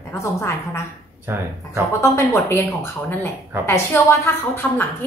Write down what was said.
แต่ก็สงสารเขานะ ใช่ แต่เขาก็ต้องเป็นบทเรียนของเขานั่นแหละ ครับ แต่เชื่อว่าถ้าเขาทำหลังที่